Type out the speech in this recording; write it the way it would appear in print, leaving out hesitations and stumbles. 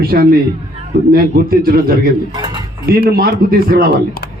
విషయాన్ని నేను గుర్తించడం జరిగింది. దీన్ని మార్పు తీసుకురావాలి.